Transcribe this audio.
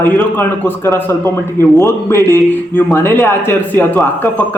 ಇರೋ ಕಾರಣಕ್ಕೋಸ್ಕರ ಸ್ವಲ್ಪ ಮಟ್ಟಿಗೆ ಹೋಗಬೇಡಿ, ನೀವು ಮನೇಲೇ ಆಚರಿಸಿ ಅಥವಾ ಅಕ್ಕಪಕ್ಕ.